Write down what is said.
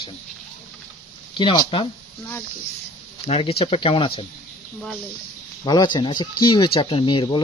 কি নাম আপনার? নার্গিস। নার্গিস, আপনার কেমন আছেন? ভালোই। ভালো আছেন। আচ্ছা, কি হয়েছে আপনার মেয়ের বলুন?